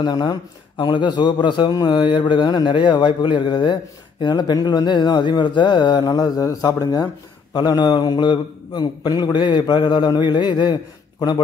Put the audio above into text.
இருந்தாங்கன்னா அவங்களுக்கு சுகப்பிரசவம் ஏற்படுறதுக்கான நிறைய வாய்ப்புகள் இருக்கிறது. இதனால் பெண்கள் வந்து இதுதான் அதிமதுரத்தை நல்லா சாப்பிடுங்க. பல உங்களுக்கு பெண்களுக்குடைய பல நோய்களை இது குணப்படுத்தும்.